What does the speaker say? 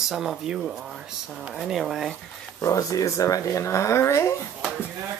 Some of you are. So anyway, Rosie is already in a hurry.